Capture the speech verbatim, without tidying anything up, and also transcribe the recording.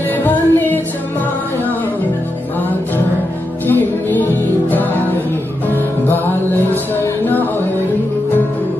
भन्ने छ माया मात्र तिमी बाहेक बालै छैन अरू।